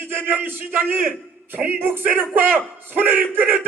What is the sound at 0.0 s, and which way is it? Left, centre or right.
Speech, right.